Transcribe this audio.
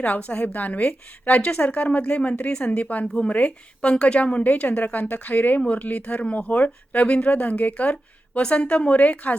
रावसाहेब दानवे, राज्य सरकारमधले मंत्री संदीपान भुमरे, पंकजा मुंडे, चंद्रकांत खैरे, मुरलीधर मोहोळ, रवींद्र धंगेकर, वसंत मोरे, खासदार.